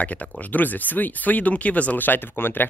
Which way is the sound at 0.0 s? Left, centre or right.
Left.